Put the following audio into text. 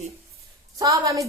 সব আমি।